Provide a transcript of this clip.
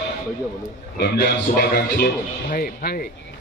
రంజాన్ శుభాకాంక్షలు.